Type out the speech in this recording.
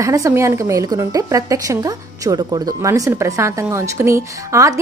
గ్రహణ సమయానికి మేలుకునుంటే ప్రత్యక్షంగా చూడకూడదు. మనసును ప్రశాంతంగా ఉంచుకుని.